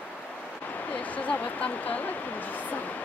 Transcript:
Jeszcze zobacz, tam toalety gdzieś są.